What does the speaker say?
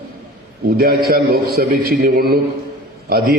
उद्याच्या लोकसभेची निवडणूक आधी.